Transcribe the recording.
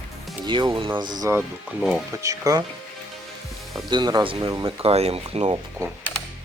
Є у нас ззаду кнопочка. Один раз ми вмикаємо кнопку.